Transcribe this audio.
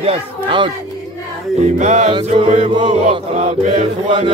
عاود. إيمان زويب وقرب إخوانا.